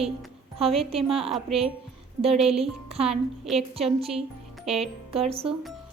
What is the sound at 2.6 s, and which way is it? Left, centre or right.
Speech, right.